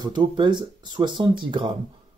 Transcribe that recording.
Photo pèse 70 grammes.